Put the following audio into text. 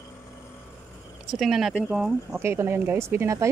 So tingnan natin kung okay, ito na yun guys. Pwede na tayo.